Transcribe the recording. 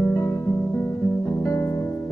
(no speech)